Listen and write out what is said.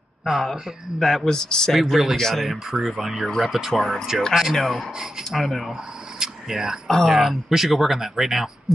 That was said. We really got to improve on your repertoire of jokes. I know. Yeah. We should go work on that right now.